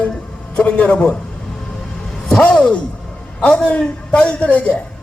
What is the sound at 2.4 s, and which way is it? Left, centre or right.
Speech, centre.